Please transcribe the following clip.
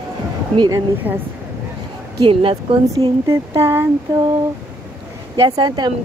Miren, hijas, ¿quién las consiente tanto? Ya saben,